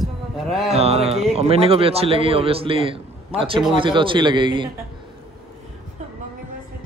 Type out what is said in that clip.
हाँ, और मिनी को भी अच्छी लगी ऑब्वियसली, अच्छी मूवी थी तो अच्छी लगेगी।